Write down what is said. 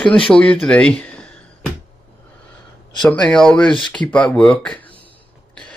I'm going to show you today something I always keep at work.